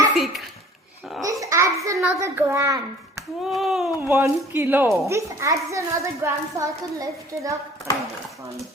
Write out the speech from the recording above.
This adds another gram. Oh, 1 kilo. This adds another gram, so I could lift it up on this one.